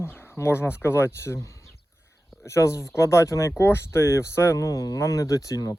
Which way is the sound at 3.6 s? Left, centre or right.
Left.